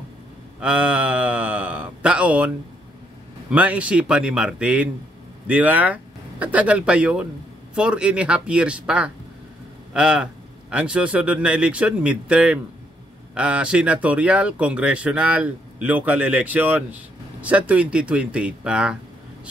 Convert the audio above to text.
taon maisipan ni Martin. Di ba? Matagal pa yon. 4.5 years pa. Ang susunod na eleksyon, midterm. Senatorial, congressional, local elections. Sa 2028 pa.